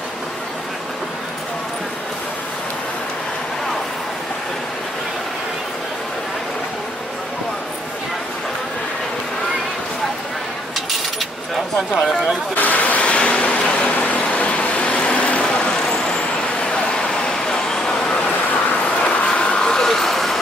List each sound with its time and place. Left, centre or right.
12.5 s vehicle: left
13.8 s vehicle: left; by 18.2 s centre
18.5 s vehicle: left
19.0 s vehicle: left
19.9 s vehicle: centre